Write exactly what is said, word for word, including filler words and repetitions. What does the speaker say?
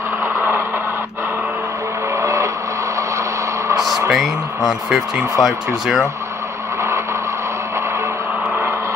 Spain on fifteen five two zero.